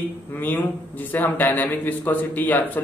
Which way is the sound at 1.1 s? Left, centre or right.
Left.